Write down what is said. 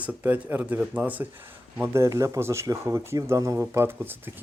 55 R19, модель для позашляховиків. В даному випадку це такі.